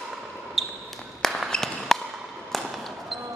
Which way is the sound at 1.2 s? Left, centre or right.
Centre.